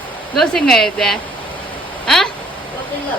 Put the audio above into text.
ದೋಸೆ ಹೆಂಗೈತೆ? ಆ?